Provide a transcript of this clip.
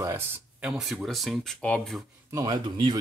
É uma figura simples, óbvio, não é do nível.